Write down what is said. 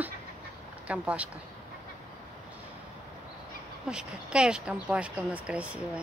Компашка. Ой, какая же компашка у нас красивая.